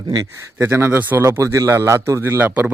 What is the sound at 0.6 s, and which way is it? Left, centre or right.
Speech, right.